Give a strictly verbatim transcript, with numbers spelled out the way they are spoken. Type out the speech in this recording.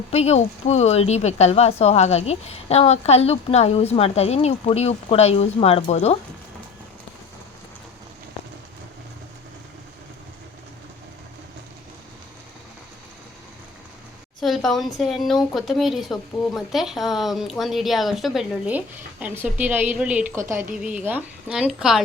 ಉಪ್ಪಿಗೆ ಉಪ್ಪು ಹಿಡಿಬೇಕಲ್ವ, ಸೊ ಹಾಗಾಗಿ ನಾವು ಕಲ್ಲುಪ್ಪನ್ನ ಯೂಸ್ ಮಾಡ್ತಾಯಿದ್ದೀನಿ. ನೀವು ಪುಡಿ ಉಪ್ಪು ಕೂಡ ಯೂಸ್ ಮಾಡ್ಬೋದು. ಸ್ವಲ್ಪ ಹುಣಸೆಹಣ್ಣು, ಕೊತ್ತಂಬರಿ ಸೊಪ್ಪು ಮತ್ತು ಒಂದು ಹಿಡಿ ಆಗೋಷ್ಟು ಬೆಳ್ಳುಳ್ಳಿ ಆ್ಯಂಡ್ ಸುಟ್ಟಿರೋ ಈರುಳ್ಳಿ ಇಟ್ಕೋತಾ ಇದ್ದೀವಿ ಈಗ. ಆ್ಯಂಡ್ ಕಾಳು.